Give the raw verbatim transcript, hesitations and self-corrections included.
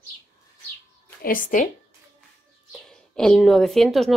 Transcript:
Este, el novecientos.